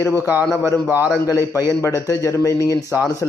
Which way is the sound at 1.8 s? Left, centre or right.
Left.